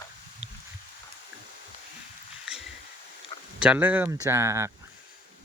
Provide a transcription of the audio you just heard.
จะเริ่มจาก